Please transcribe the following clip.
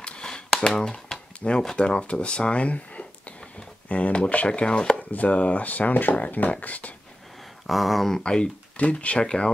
So now we'll put that off to the side, and we'll check out the soundtrack next. I did check out.